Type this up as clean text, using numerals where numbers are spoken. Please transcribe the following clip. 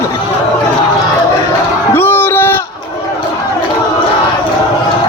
Gura!